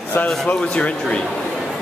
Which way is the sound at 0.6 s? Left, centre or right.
Centre.